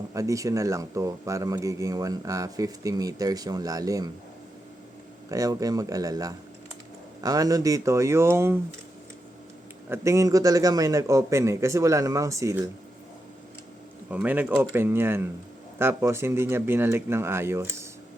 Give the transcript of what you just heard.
Additional lang to para magiging 50 meters yung lalim. Kaya huwag kayong mag-alala. Ang ano dito, yung at tingin ko talaga may nag-open eh. Kasi wala namang seal. O, may nag-open yan. Tapos, hindi niya binalik ng ayos.